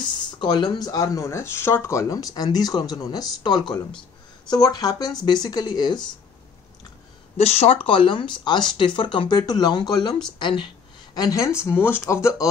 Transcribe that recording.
These columns are known as short columns and these columns are known as tall columns. So what happens basically is the short columns are stiffer compared to long columns, and hence most of the